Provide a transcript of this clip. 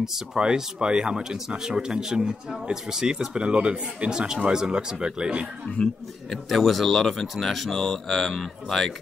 Surprised by how much international attention it's received? There's been a lot of international eyes on Luxembourg lately. There was a lot of international like.